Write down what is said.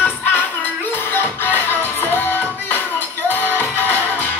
I look up there and tell me you don't care.